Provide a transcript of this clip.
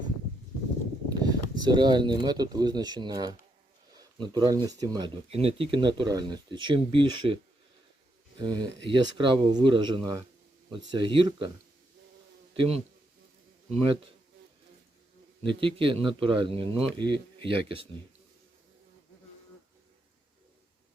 Це реальний метод визначення натуральності меду. І не тільки натуральності. Чим більше яскраво виражена оця гірка, тим мед не тільки натуральний, але і якісний.